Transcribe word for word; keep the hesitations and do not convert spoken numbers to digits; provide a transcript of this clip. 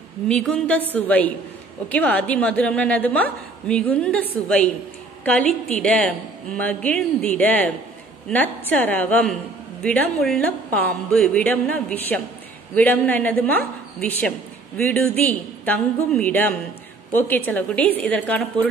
மிகுந்த சுவை. ஓகேவா? அதிமதுரம்னா என்னதுமா? மிகுந்த சுவை. கழித்திட மகிழ்ந்திட. நச்சரவம் விடமுள்ள பாம்பு. விடம்னா விஷம். விடம்னா என்னதுமா? விஷம். விடுதி தங்கும் இடம். ஓகே செல்லக்குட்டீஸ், இதற்கான பொருள்.